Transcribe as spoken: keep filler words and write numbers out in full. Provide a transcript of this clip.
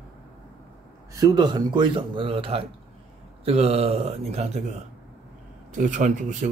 修得很规整的这个胎，这个你看这个，这个圈足修。